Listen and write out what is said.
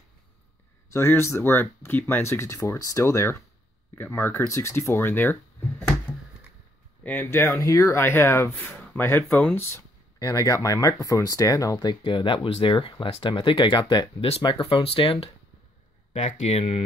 So here's where I keep my N64. It's still there. We got Mario Kart 64 in there. And down here I have my headphones, and I got my microphone stand. I don't think that was there last time. I think I got this microphone stand back in